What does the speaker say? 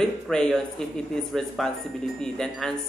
Break crayons if it is responsibility? Then answer.